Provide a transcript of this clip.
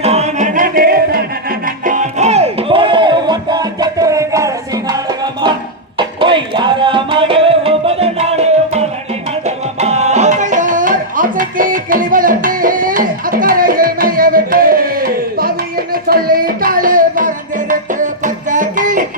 நானே. ஒட்டாஞ்சத்திரங்காரசி நாடகமா ஒய்யாரமாகவே 9 நாடு பழனி மண்டபமா. ஆசையார் ஆசைக்கு கிளி வளர்த்து அக்கறையில் மைய விட்டு பாவி என்று சொல்லிட்டாலே பறந்திருக்கு பச்சை கிளி.